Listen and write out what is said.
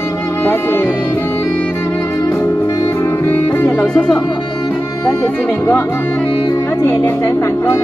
多謝，多謝盧叔叔，多謝志明哥，多謝靚仔凡哥。